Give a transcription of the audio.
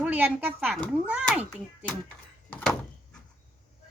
ทุเรียนก็สั่งมันง่ายจริงๆ